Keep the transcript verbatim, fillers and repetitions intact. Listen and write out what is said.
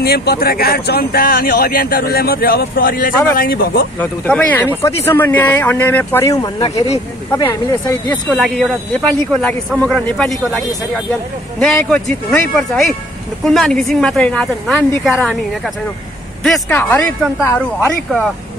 नियम पत्रकार, जनता अनि अभियन्ताहरूलाई मात्रै, अब प्रहरीलाई चाहिँ नलाग्ने भएको। तपाईँ हामी कतिसम्म न्याय अन्यायमा पर्यौँ भन्दाखेरि तपाईँ हामीले यसरी देशको लागि, एउटा नेपालीको लागि, समग्र नेपालीको लागि यसरी अभियान न्यायको जित हुनैपर्छ है। कुलमान घिसिङ मात्रै होइन, आज नाम बिकाएर हामी हिँडेका छैनौँ। देशका हरेक जनताहरू, हरेक।